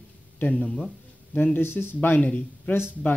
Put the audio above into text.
10 number. Then this is binary. Press